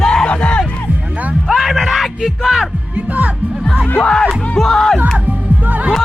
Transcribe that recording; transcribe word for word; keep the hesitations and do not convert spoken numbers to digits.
ওই বেটা কি কর? গোল গোল।